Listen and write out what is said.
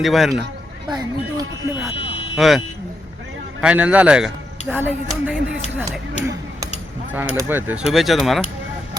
बाहेर ना? बाहेर मी दोन कुठले राहत. होय, फायनल झालाय का? झालं की दोनदा हिंद केसरी झालाय. चांगलं पळतंय. शुभेच्छा तुम्हाला.